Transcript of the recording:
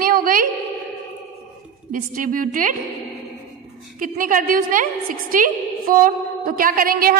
हो गई डिस्ट्रीब्यूटेड, कितनी कर दी उसने? 64। तो क्या करेंगे?